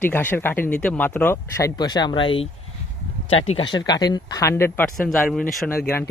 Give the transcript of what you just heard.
ঘাসের কাটিং নিতে মাত্র 60 পয়সা। আমরা এই চারটি ঘাসের কাটিং 100% জার্মিনেশনের গ্যারান্টি।